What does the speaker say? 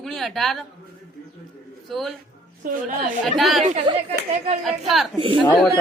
19, 18, 16, 16, 18, 18. આવો.